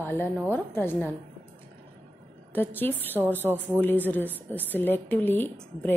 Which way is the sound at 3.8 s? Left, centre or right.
Centre.